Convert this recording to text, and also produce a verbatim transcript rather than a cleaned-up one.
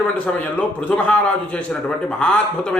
సమయంలో పృథు మహారాజు చేసినటువంటి మహాద్భుతమైన.